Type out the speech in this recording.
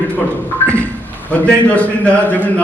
ಬಿಟ್ಕೊಟ್ರು. 15 ವರ್ಷದಿಂದ ಜಮೀನು.